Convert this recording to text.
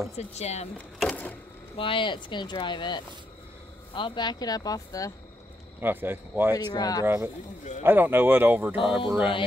It's a gem. Wyatt's gonna drive it. I'll back it up off the. Okay, Wyatt's gonna drive it. I don't know what overdrive we're running.